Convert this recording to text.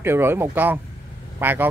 Triệu rưỡi một con. Bà con.